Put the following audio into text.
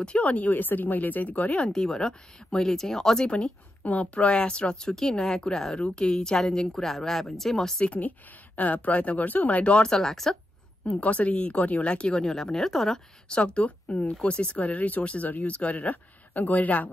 थियो। अनि यो यसरी मैले चाहिँ गरेँ। अनि त्यही भएर मैले चाहिँ अझै पनि म प्रयासरत छु कि नयाँ कुराहरू, केही च्यालेन्जिङ कुराहरू आयो भने चाहिँ म सिक्ने प्रयत्न गर्छु। मलाई डर त लाग्छ कसरी गर्ने होला, के गर्ने होला भनेर, तर सक्दो कोसिस गरेर रिसोर्सेसहरू युज गरेर गरिरहेको।